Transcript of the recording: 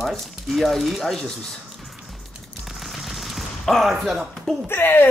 E aí, ai, Jesus. Ai, filha da puta!